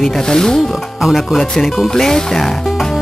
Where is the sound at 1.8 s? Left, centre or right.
Centre.